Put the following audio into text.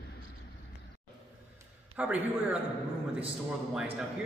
However, here we are in the room where they store the wines. Now here